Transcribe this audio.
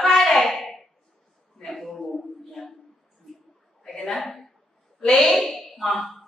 ហើយទេនេះមូមូញ៉ាំតែគេណាលីមក។